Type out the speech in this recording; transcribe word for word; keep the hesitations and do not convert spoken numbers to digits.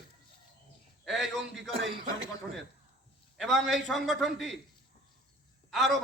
এই অঙ্গীকার এই সংগঠনের, এবং এই সংগঠনটি আরো।